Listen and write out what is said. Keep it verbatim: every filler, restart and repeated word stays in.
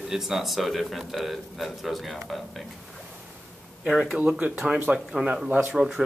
It's not so different that it, that it throws me off, I don't think. Eric, it looked at times like on that last road trip.